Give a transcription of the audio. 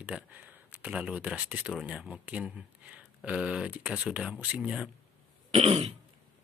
Tidak terlalu drastis turunnya. Mungkin jika sudah musimnya.